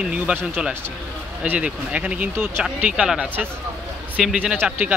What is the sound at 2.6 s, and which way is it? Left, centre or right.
Speech, centre.